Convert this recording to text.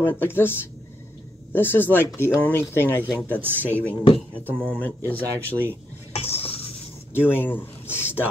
Like this is like the only thing I think that's saving me at the moment is actually doing stuff.